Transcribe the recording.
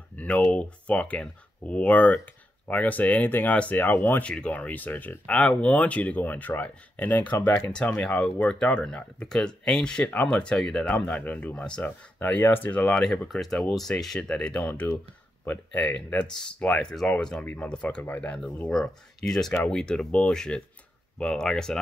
No fucking work. Like I say, anything I say, I want you to go and research it. I want you to go and try it. And then come back and tell me how it worked out or not. Because ain't shit I'm going to tell you that I'm not going to do myself. Now, yes, there's a lot of hypocrites that will say shit that they don't do. But, hey, that's life. There's always going to be motherfuckers like that in the world. You just got to weed through the bullshit. But like I said,